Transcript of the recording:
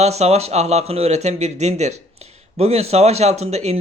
Savaş ahlakını öğreten bir dindir. Bugün savaş altında.